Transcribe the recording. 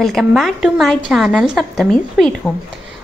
Welcome back to my channel Saptami sweet home.